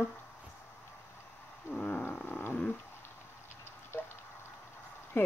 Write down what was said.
Hey,